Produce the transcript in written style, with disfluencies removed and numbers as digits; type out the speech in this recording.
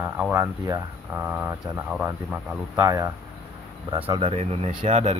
Auranti ya, Channa Auranti Makaluta ya, berasal dari Indonesia, dari